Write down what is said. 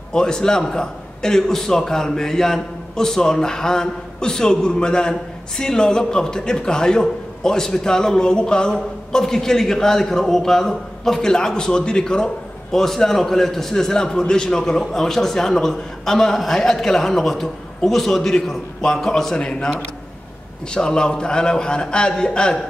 Oo islaamka ah inay u soo kaalmeeyaan, u soo naxaan, u soo gurmadaan si looga qabto dhibka hayo oo isbitaallo loogu qaado. Qofkii keligii qaadi karo uu qaado, qofkii lacag usoo diri karo oo sidaan oo kaleeto, sida Salaam Foundation oo kale, ama shaksi ha noqdo ama hay-ad kale ha noqoto, ugu soo diri karo, waan ka codsanaynaa insha Allahu tacaala. Waxaana aad iyo aad.